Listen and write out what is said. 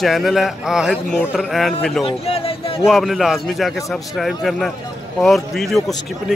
Channel है आहिद motor and vlog, वो आपने लाजमी जाके सब्सक्राइब करना है और वीडियो को स्किप नहीं।